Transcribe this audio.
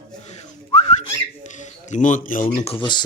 Dimon yavrunun kafası.